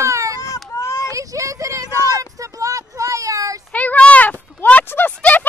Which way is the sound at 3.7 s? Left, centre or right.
Left.